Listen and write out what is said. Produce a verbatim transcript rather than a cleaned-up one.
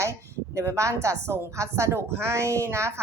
เดี๋ยวแม่บ้านจัดส่งพัสดุให้นะคะ